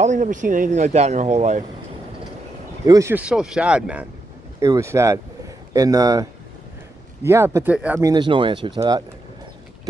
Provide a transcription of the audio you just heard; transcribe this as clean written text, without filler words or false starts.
Probably never seen anything like that in her whole life. It was just so sad, man. It was sad. And yeah, but I mean, there's no answer to that.